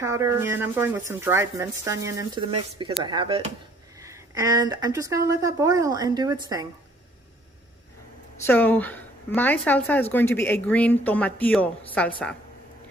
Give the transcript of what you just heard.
Powder, and I'm going with some dried minced onion into the mix because I have it. And I'm just gonna let that boil and do its thing. So my salsa is going to be a green tomatillo salsa.